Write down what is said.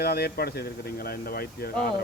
ஏதாவது ஏற்பாடு செய்திருக்கிறீங்களா இந்த வைத்தியர்?